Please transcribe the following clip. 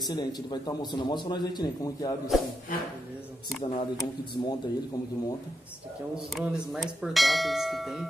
Excelente, ele vai estar mostrando. Mostra pra nós aí, Tinei, como que abre esse danado aí, como que desmonta ele, como que monta. Esse aqui é um dos drones mais portáteis que tem.